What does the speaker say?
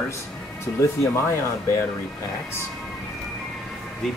To lithium-ion battery packs. The